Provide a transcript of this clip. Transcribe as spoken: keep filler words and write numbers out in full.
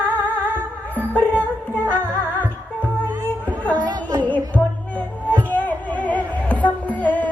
รักจากใจ ให้พ้นเนื้อเย็น เสมอ